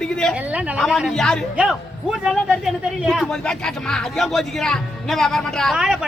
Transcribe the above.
இருக்குது. எல்லாம் நல்லா. ஆமா, நீ யாரு? யோ, ஊர் நல்லா தெரிஞ்சு எனக்கு தெரியலையா? குத்து மதிப்பா காட்டுமா, அது ஏன் கோச்சிக்கிறா? என்ன வியாபாரம் பண்ற? வாழைப்பழம்.